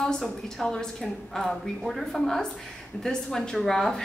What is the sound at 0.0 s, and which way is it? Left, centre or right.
A woman's voice, centre.